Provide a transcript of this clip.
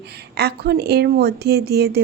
এখন এর মধ্যে দিয়ে দেব।